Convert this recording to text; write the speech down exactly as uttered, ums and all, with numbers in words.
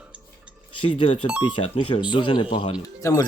шість тисяч дев'ятсот п'ятдесят. Ну що ж, дуже непогано. Це може.